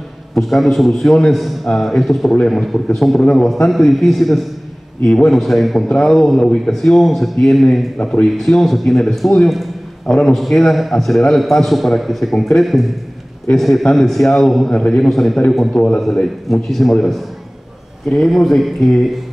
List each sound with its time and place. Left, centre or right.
0.3 s a man's voice: centre
8.0 s a man's voice: centre
8.3 s a man's voice: centre
14.7 s a man's voice: centre